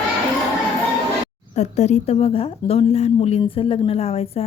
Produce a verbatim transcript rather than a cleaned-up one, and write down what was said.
तर इथं बघा, दोन लहान मुलींचं लग्न लावायचं.